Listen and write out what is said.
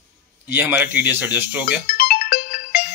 ये हमारा TDS adjuster हो गया।